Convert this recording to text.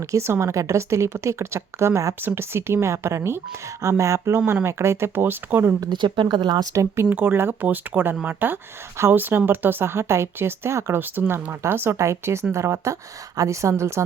So మనకు address తెలియకపోతే ఇక్కడ చక్కగా మ్యాప్స్ ఉంటాయి, సిటీ మ్యాపర్ అని. ఆ మ్యాప్లో మనం ఎక్కడైతే పోస్ట్ కోడ్ ఉంటుంది, చెప్పాను కదా last time, pin code లాగా పోస్ట్ కోడ్ అనమాట. హౌస్ నెంబర్తో సహా టైప్ చేస్తే అక్కడ వస్తుందన్నమాట. సో టైప్ చేసిన తర్వాత అది సందులు.